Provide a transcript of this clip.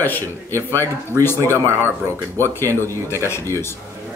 Question: if I recently got my heart broken, what candle do you think I should use?